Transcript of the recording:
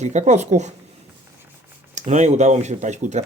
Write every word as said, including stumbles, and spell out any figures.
Kilka klocków. No i udało mi się wypalić pół.